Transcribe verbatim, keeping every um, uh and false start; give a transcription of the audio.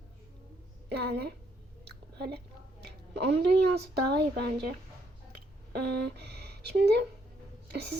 Yani böyle. Onun dünyası daha iyi bence. Ee, şimdi siz.